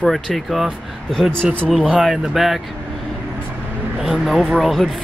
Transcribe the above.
Before I take off, the hood sits a little high in the back, and the overall hood